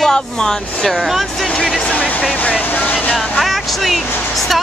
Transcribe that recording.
Love Monster. Monster and Judas are my favorite. And I actually stopped.